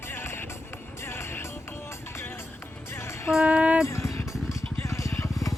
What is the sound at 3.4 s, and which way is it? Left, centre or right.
Music, right.